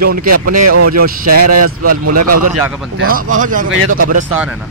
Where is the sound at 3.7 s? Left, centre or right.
Right.